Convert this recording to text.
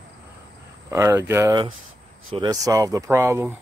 All right, guys, so that solved the problem.